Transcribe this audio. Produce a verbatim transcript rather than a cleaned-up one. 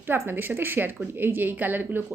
একটু আপনাদের সাথে শেয়ার করি। এই যে এই কালারগুলো।